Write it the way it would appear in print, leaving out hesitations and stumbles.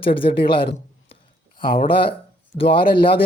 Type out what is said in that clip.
ചെടിച്ചട്ടികളായിരുന്നു. അവിടെ ദ്വാരമില്ലാതെ.